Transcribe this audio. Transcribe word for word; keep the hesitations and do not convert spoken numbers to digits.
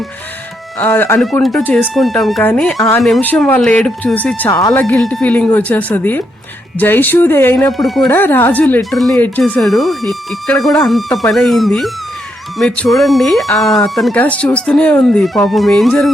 ఆ, అనుకుంటూ చేసుకుంటాం. కానీ ఆ నిమిషం వాళ్ళ ఏడుపు చూసి చాలా గిల్ట్ ఫీలింగ్ వచ్చేస్తుంది. జైషూది అయినప్పుడు కూడా రాజు లిటరల్లీ ఏడ్చేశాడు. ఇ- ఇక్కడ కూడా అంత పని అయ్యింది. మీరు చూడండి, ఆ అతని కాసి చూస్తూనే ఉంది పాపం ఏం జరుగుతుంది.